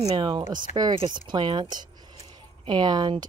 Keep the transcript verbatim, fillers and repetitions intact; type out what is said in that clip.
Female asparagus plant, and